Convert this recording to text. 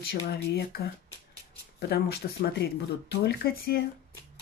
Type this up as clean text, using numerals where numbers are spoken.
Человека, потому что смотреть будут только те,